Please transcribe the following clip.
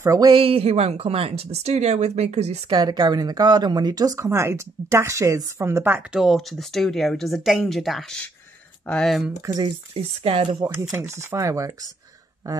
For a wee. He won't come out into the studio with me because he's scared of going in the garden. When he does come out, he dashes from the back door to the studio. He does a danger dash because he's scared of what he thinks is fireworks.